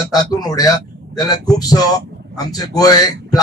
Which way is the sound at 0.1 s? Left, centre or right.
Centre.